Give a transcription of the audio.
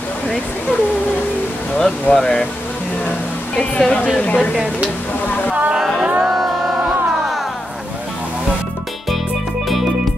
I'm excited. I love water. Yeah. It's so deep, look at it.